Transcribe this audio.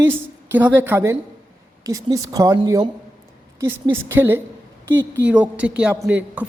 কিশমিশ কীভাবে খাবেন, কিশমিশ খাওয়ার নিয়ম, কিশমিশ খেলে কি কি রোগ থেকে আপনি খুব